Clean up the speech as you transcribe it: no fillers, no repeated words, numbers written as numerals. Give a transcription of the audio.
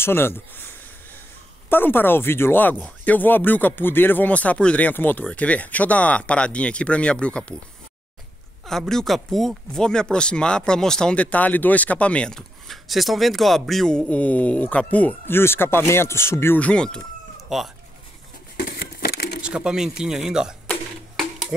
Funcionando. Para não parar o vídeo logo, eu vou abrir o capô dele e vou mostrar por dentro o motor. Quer ver? Deixa eu dar uma paradinha aqui para mim abrir o capô. Abri o capô, vou me aproximar para mostrar um detalhe do escapamento. Vocês estão vendo que eu abri o capô e o escapamento subiu junto? Ó, escapamentinho ainda, ó.